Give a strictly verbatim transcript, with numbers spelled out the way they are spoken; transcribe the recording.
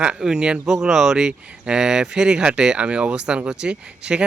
Union বগলাবাড়ি ফেরিঘাটে আমি অবস্থান করছি। সেখানে।